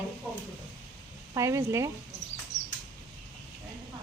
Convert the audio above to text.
पाय भिजले.